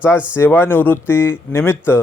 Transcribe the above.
सेवानिवृत्तीनिमित्त.